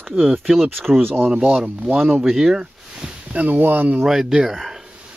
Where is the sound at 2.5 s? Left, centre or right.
Centre.